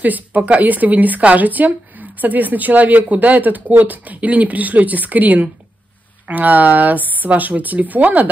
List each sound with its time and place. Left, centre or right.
0.0 s speech: right